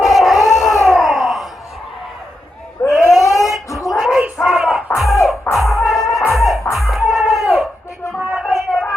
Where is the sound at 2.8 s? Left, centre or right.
Left.